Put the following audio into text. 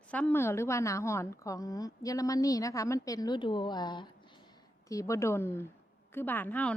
ซัมเมอร์หรือว่าหน้าร้อนของเยอรมนีนะคะ มันเป็นฤดูที่บ่ดนคือบ้านเฮา